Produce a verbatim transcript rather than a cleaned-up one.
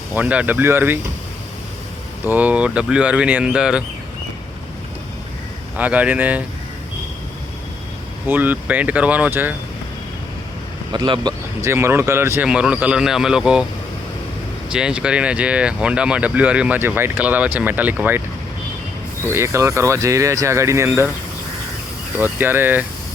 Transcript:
Honda ડબલ્યુઆરવી. તો ડબલ્યુઆરવીની અંદર આ ગાડીને ફૂલ પેઇન્ટ કરવાનો છે. મતલબ જે મરૂન કલર છે, મરૂન કલરને અમે લોકો ચેન્જ કરીને જે હોન્ડામાં ડબલ્યુઆરવીમાં જે વ્હાઇટ કલર આવે છે, મેટાલિક વ્હાઇટ, તો એ કલર કરવા જઈ રહ્યા છે આ ગાડીની અંદર. તો અત્યારે.